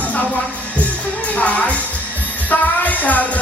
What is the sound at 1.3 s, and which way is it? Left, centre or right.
Speech, left.